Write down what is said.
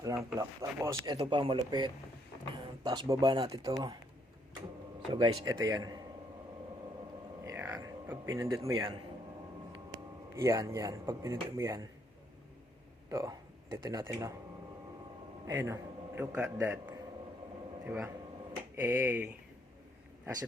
Alarm clock. Tapos, ito pa malupit. Taas baba natin to. So guys, ito yan. Yan. Pag pinindot mo yan, yan, yan. Pag pinindot mo yan, to, dito natin, no. Ayan, no. Look at that. Diba? Eh. Nasa